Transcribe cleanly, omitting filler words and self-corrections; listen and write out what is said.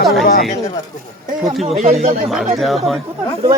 সাইজের প্রতি বছরই মাছ দেওয়া হয়।